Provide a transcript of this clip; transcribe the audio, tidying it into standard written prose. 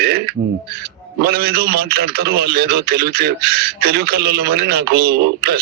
మనం ఏదో మాట్లాడతారు, వాళ్ళు ఏదో తెలుగు కల్లోలమని నాకు.